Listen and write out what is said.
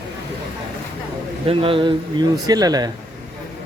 ഇതെന്താ, മ്യൂസിയം അല്ലേ?